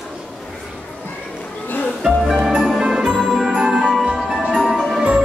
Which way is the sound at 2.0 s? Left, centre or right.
Centre.